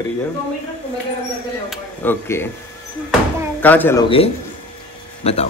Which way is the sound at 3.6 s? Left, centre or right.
Centre.